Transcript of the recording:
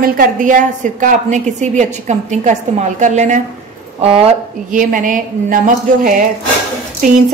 कर दिया। सिरका आपने किसी भी अच्छी कंपनी का इस्तेमाल कर लेना है। और ये मैंने नमक जो है 3।